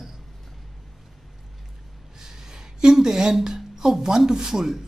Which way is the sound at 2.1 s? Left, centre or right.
Centre.